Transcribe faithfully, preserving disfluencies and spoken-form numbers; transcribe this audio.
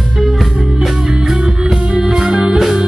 (no speech)